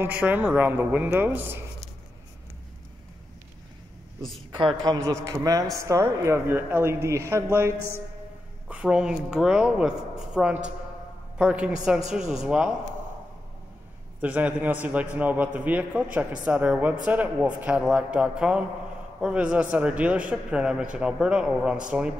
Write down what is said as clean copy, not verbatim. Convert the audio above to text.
Trim around the windows. This car comes with command start. You have your LED headlights, chrome grille with front parking sensors as well. If there's anything else you'd like to know about the vehicle, check us out at our website at wolfcadillac.com or visit us at our dealership here in Edmonton, Alberta, over on Stony